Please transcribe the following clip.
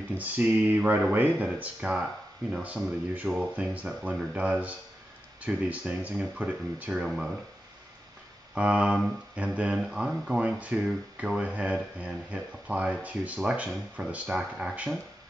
You can see right away that it's got, you know, some of the usual things that Blender does to these things. I'm going to put it in material mode. And then I'm going to go ahead and hit apply to selection for the stack action.